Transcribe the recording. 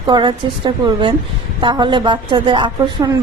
করার চেষ্টা করবেন, তাহলে বাচ্চাদের আকর্ষণ।